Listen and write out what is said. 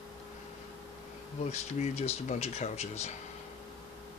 Looks to be just a bunch of couches.